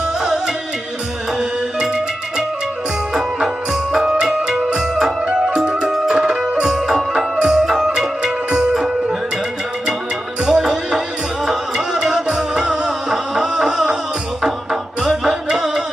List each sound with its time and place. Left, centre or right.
0.0 s music: centre
3.1 s music: centre
10.4 s music: centre